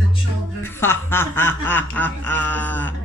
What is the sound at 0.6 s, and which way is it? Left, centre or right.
Speech, centre.